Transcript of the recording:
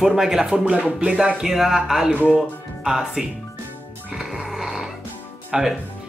Forma que la fórmula completa queda algo así. A ver.